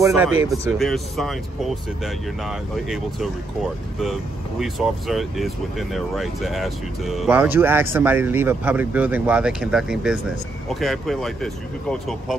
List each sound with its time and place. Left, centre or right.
0.0 s speech: centre